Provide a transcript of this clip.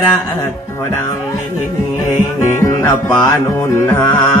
Damin panuna.